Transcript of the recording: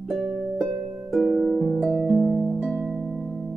(no speech)